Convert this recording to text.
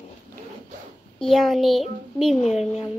Yani bilmiyorum yani.